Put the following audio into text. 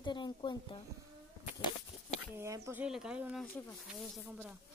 Tener en cuenta que es posible que haya una cepa se compra.